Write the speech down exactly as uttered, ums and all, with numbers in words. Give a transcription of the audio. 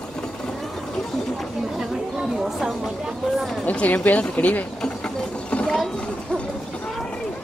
Curiosa, amor, ¿cómo la...? En serio empieza, se escribe.